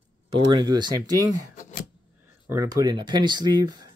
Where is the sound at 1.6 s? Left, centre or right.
Left.